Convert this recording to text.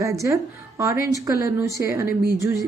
ગાજર ઓરેન્જ કલરનું છે અને બીજું.